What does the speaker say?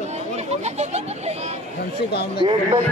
एक।